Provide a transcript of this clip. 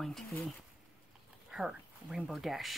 Going to be her, Rainbow Dash.